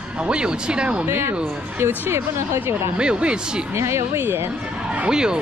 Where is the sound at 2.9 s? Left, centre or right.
Centre.